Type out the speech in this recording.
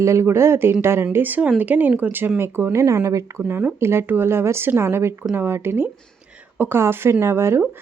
పిల్లలు కూడా తింటారండి. సో అందుకే నేను కొంచెం ఎక్కువనే నానబెట్టుకున్నాను. ఇలా 12 అవర్స్ నానబెట్టుకున్న వాటిని ఒక half an hour.